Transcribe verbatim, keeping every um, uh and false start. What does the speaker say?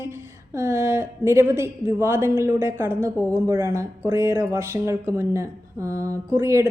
നിരവധി വിവാദങ്ങളിലൂടെ കടന്നു പോകുമ്പോഴാണ് കുറേയേറെ വർഷങ്ങൾക്ക് മുന്നേ കുറിയേടത്ത്.